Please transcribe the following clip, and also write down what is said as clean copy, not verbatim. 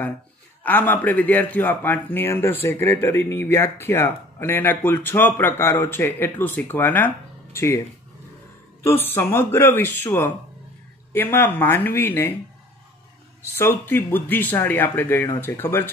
આમ આપણે વિદ્યાર્થીઓ આ પાઠની અંદર સેક્રેટરીની વ્યાખ્યા અને એના કુલ 6 પ્રકારો છે એટલું શીખવાના છીએ. તો સમગ્ર વિશ્વ એમાં માનવીને સૌથી બુદ્ધિશાળી આપણે ગણ્યો છે, ખબર છે?